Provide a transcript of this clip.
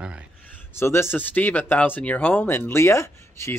All right. So this is Steve at 1000 Year Home, and Leah, she's